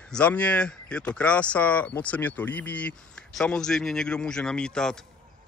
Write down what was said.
Za mě je to krása, moc se mně to líbí. Samozřejmě někdo může namítat,